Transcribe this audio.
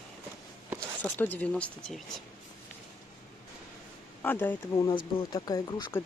Со 199. А до этого у нас была такая игрушка.